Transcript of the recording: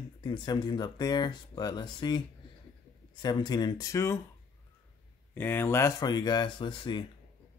I think 17's up there, but let's see. 17 and 2. And last row, you guys, let's see.